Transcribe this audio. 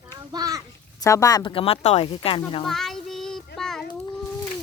ชาวบ้านเพิ่นก็มาต่อยคือกันพี่น้อง สบายดีป้าลุง